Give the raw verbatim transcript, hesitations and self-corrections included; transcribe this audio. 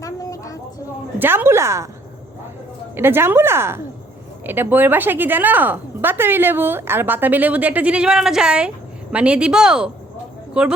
জাম্বুলা। এটা জাম্বুলা। এটা বইয়ের বাসায় কি জানো? বাতাবি লেবু। আর বাতাবি লেবু দিয়ে একটা জিনিস বানানো যায়, বানিয়ে দিব? করবো।